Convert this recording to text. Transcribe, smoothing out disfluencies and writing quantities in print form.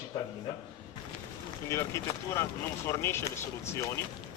Cittadina. Quindi l'architettura non fornisce le soluzioni.